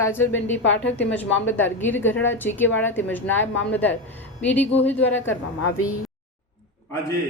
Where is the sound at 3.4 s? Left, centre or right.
Left.